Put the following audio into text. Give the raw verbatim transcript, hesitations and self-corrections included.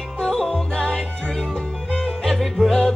The whole night through. Every brother.